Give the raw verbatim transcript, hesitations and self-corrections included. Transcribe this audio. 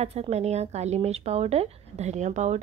साथ साथ मैंने यहाँ काली मिर्च पाउडर, धनिया पाउडर।